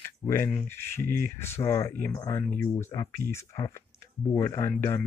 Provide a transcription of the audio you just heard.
When she saw him and use a piece of board and damage.